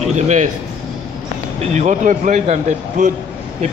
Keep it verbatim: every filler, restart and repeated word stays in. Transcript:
The best. You go to a place and they put.